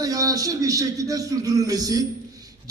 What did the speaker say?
Yaraşır bir şekilde sürdürülmesi.